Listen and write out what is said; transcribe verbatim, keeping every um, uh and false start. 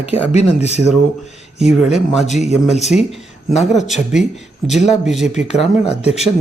ಅಭಿನಂದಿಸಿದರು. ಈ ವೇಳೆ ಮಾಜಿ ಎಂಎಲ್ಸಿ ನಾಗರಾಜ್ ಛಬ್ಬಿ, ಜಿಲ್ಲಾ ಬಿಜೆಪಿ ಗ್ರಾಮೀಣ ಅಧ್ಯಕ್ಷ.